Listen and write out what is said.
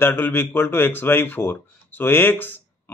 That will be equal to x by 4. So x